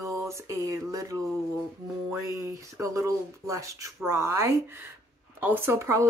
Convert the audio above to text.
A little moist, a little less dry. Also probably.